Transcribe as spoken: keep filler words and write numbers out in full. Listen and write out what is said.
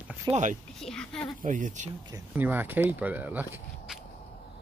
A fly? Yeah. Oh, you're joking. New arcade by there, look.